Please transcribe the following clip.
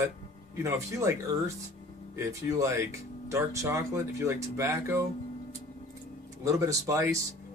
You know, if you like earth, if you like dark chocolate, if you like tobacco, a little bit of spice,